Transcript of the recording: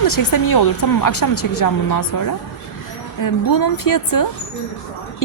Da çeksem iyi olur. Tamam, akşam da çekeceğim bundan sonra. Bunun fiyatı.